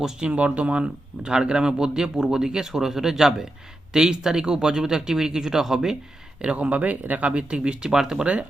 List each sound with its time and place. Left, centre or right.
0.0 s speech: centre
0.3 s speech: right; by 6.0 s centre
6.4 s speech: right; by 8.2 s centre
8.2 s speech: right